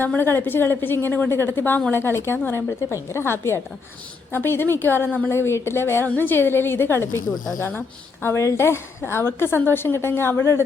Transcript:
നമ്മൾ കളിപ്പിച്ച് കളിപ്പിച്ച് ഇങ്ങനെ കൊണ്ട് കിടത്തി ബാ മോളെ കളിക്കാന്ന് പറയുമ്പോഴത്തേക്ക് ഭയങ്കര ഹാപ്പി ആട്ടോ. അപ്പോൾ ഇത് മിക്കവാറും നമ്മൾ വീട്ടിൽ വേറെ ഒന്നും ചെയ്തില്ലെങ്കിൽ ഇത് കളിപ്പിക്കും കേട്ടോ. കാരണം അവൾക്ക് സന്തോഷം കിട്ടുമെങ്കിൽ അവളുടെ.